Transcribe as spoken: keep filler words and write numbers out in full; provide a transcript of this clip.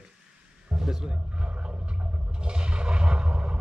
This way.